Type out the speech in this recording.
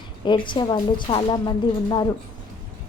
ఏడ్చే వాళ్ళు చాలామంది ఉన్నారు.